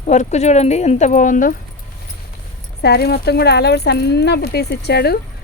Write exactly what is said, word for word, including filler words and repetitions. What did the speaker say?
Work చూడండి ఎంత బాగుందో. శారీ మొత్తం కూడా ఆల్ ఓవర్ సన్న బుటీస్ ఇచ్చాడు.